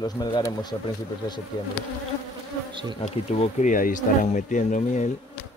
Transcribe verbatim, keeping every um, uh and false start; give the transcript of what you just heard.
Los melgaremos a principios de septiembre. Sí. Aquí tuvo cría y estarán metiendo miel.